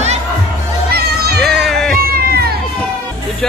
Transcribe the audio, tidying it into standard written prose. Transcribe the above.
Yay! Good job.